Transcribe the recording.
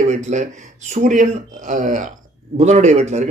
வீட்டில், சூரியன் புதனுடைய வீட்டில் இருக்கு.